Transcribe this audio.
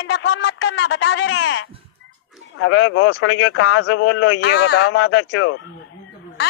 आइंदा फोन मत करना, बता दे रहे हैं। अबे भोसड़ी के कहाँ से बोल रहे हो ये बताओ मादर चोद।